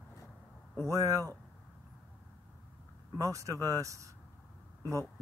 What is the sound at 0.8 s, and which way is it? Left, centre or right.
Speech, right.